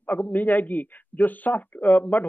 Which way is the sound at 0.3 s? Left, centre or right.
Left.